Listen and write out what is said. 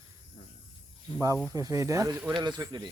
বাবু পেঁপে এটা। ওটা হলো সুইট।